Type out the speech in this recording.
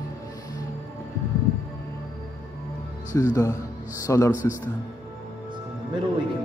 This is the solar system. So in the middle you can